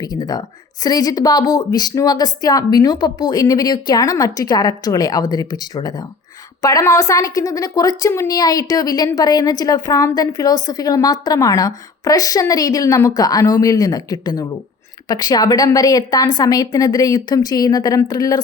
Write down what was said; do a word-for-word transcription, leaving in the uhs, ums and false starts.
ശ്രീജിത്ത് ബാബു, വിഷ്ണു അഗസ്ത്യ, ബിനു പപ്പു എന്നിവരെയൊക്കെയാണ് മറ്റു ക്യാരക്ടറുകളെ അവതരിപ്പിച്ചിട്ടുള്ളത്. പടം അവസാനിക്കുന്നതിന് കുറച്ചു മുന്നേ ആയിട്ട് വില്ലൻ പറയുന്ന ചില ഭ്രാന്തൻ ഫിലോസഫികൾ മാത്രമാണ് ഫ്രഷ് എന്ന രീതിയിൽ നമുക്ക് അനോമിയിൽ നിന്ന് കിട്ടുന്നുള്ളൂ. പക്ഷെ അവിടം വരെ എത്താൻ സമയത്തിനെതിരെ യുദ്ധം ചെയ്യുന്ന തരം ത്രില്ലർ.